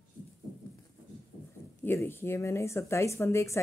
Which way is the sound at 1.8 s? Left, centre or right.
Centre.